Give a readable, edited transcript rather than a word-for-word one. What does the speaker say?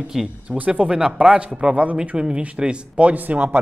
Que, se você for ver na prática, provavelmente o M23 pode ser um aparelho